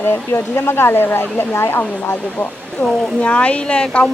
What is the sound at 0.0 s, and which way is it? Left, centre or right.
Speech, left.